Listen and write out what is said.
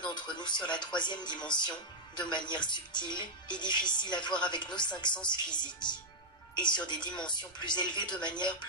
D'entre nous sur la troisième dimension, de manière subtile et difficile à voir avec nos cinq sens physiques. Et sur des dimensions plus élevées de manière plus